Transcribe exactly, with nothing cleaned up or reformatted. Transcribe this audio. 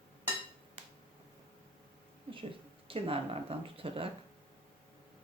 Şöyle kenarlardan tutarak.